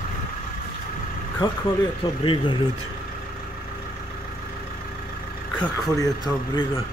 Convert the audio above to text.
Kakva li je to briga, ljudi? Kakva li je to briga?